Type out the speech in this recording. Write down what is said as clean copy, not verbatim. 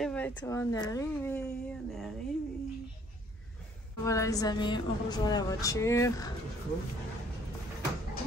Et bah toi, on est arrivé, on est arrivé. Voilà les amis, on rejoint la voiture.